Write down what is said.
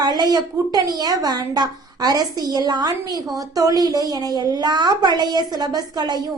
பழைய கூட்டணிய வேண்டாம். அரசியல், ஆன்மீகம், தொழில் என எல்லா பழைய சிலபஸ்களையும்.